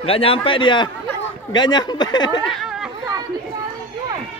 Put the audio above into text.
Nggak nyampe dia. Nggak nyampe.